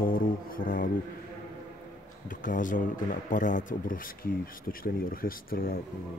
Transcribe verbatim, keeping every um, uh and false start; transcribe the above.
Choru, chorálu dokázal ten aparát obrovský stočlenný orchestr a.